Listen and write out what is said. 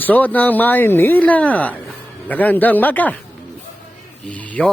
Lungsod ng Maynila. Magandang maga. Yo.